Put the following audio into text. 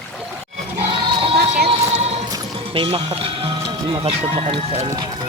Bakit? May makadto pa kami sa ano.